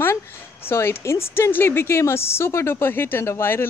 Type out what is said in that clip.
So it instantly became a super duper hit and a viral.